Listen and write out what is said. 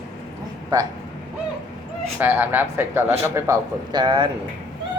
ไป ไปอาบน้ำเสร็จก่อนแล้วก็ไปเป่าขนกัน